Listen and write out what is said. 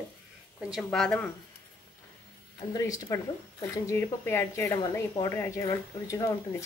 కొంచెం బాదం అందరూ ఇష్టపడరు, కొంచెం జీడిపప్పు యాడ్ చేయడం వల్ల, ఈ పౌడర్ యాడ్ చేయడం వల్ల రుచిగా ఉంటుంది.